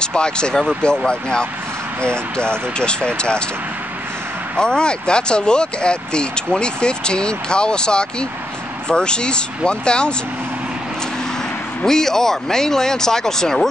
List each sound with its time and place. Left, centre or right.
0.0 s speech: left
4.6 s speech: left
11.8 s speech: centre